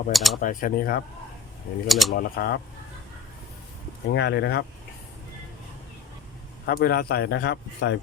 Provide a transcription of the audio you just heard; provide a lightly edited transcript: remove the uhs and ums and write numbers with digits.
ไปดันเข้าไปแค่นี้ครับ อย่างนี้ก็เรียบร้อยแล้วครับ ง่ายๆเลยนะครับ ครับเวลาใส่นะครับ ใส่